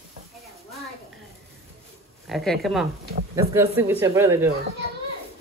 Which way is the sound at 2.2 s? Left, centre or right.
Centre.